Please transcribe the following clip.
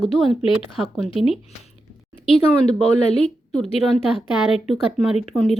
ಒಂದು ಪ್ಲೇಟ್ಗೆ ಹಾಕ್ಕೊತೀನಿ. ಈಗ ಒಂದು ಬೌಲಲ್ಲಿ ತುರಿದಿರೋಂತಹ ಕ್ಯಾರೆಟು, ಕಟ್ ಮಾಡಿಟ್ಕೊಂಡಿರೋ.